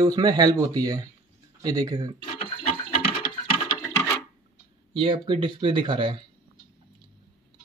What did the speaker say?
उसमें हेल्प होती है। ये देखिए सर, ये आपकी डिस्प्ले दिखा रहा है।